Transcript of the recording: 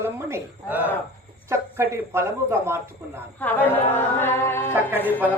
చక్కటి ఫలముగా మార్చుకున్నాను. చక్కటి ఫలం.